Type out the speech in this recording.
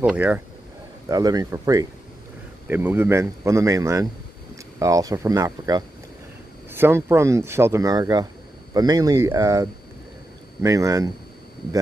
People here that are living for free. They moved them in from the mainland, also from Africa, some from South America, but mainly mainland.